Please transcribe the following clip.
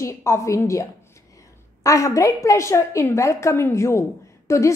Of India. I have great pleasure in welcoming you to this